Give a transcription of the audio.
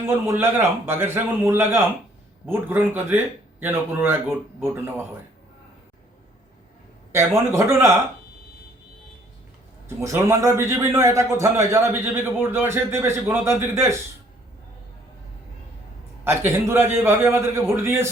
মোল্লাগ্রাম, বাগেরসাঙ্গন মোল্লাগ্রাম vote গ্রহণ কেন্দ্রে যেন পুনরায় ভোট নেওয়া হয়। এমন ঘটনা, মুসলমানরা বিজেপি নয় এটা কথা নয়, যারা বিজেপিকে ভোট দেওয়া সে বেশি গণতান্ত্রিক দেশ। আজকে হিন্দুরা যেভাবে আমাদেরকে ভোট দিয়েছে।